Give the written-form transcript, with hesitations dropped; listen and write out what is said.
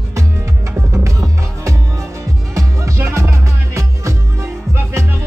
Zwo naka hani Vhavenḓa.